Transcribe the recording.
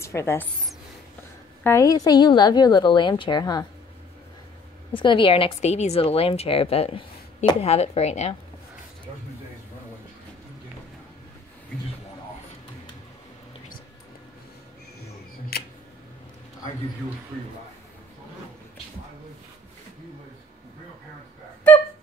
For this. Right? So you love your little lamb chair, huh? It's going to be our next baby's little lamb chair, but you could have it for right now. Judgment Day is a runaway train. We get it now. We just want off. You know, essentially, I give you a free ride. I live, he lives, we bring our parents back.